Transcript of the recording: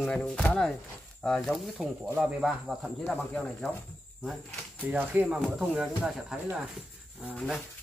Này cũng khá là giống cái thùng của loa B3 và thậm chí là bằng keo này giống. Đấy. Thì khi mà mở thùng ra chúng ta sẽ thấy là đây.